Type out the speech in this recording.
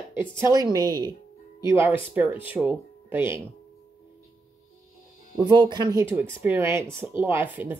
It's telling me you are a spiritual being. We've all come here to experience life in the